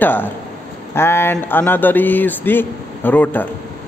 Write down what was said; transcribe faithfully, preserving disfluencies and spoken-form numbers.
And another is the rotor.